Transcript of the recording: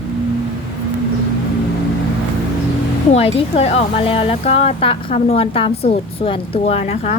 หวยที่เคยออกมาแล้วแล้วก็คำนวณตามสูตรส่วนตัวนะคะ